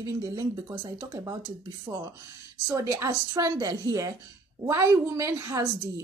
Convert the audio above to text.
Giving the link because I talked about it before. So they are stranded here. Why women has the